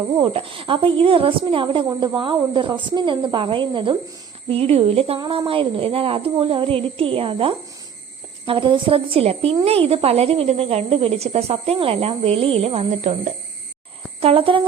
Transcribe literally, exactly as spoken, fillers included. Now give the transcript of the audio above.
Vote. അപ്പോൾ ഇത് റസ്മിൻ അവിടെ കൊണ്ട് വാ ഉണ്ട് റസ്മിൻ എന്ന് പറയുന്നതും വീഡിയോയിൽ കാണാമായിരുന്നു. എന്നാൽ അതുപോലും അവർ എഡിറ്റ് ചെയ്യാതെ അവരത് ശ്രദ്ധിച്ചില്ല. പിന്നെ ഇത് പലരും ഇരുന്ന് കണ്ടുപിടിച്ചപ്പോൾ സത്യങ്ങളെല്ലാം വെളിയിൽ വന്നിട്ടുണ്ട്. കള്ളത്തരം.